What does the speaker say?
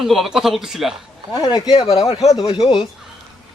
ভাবে কথা বলতেছিলা। আরে কে আবার, আমার খালাতো ভাই সবুজ।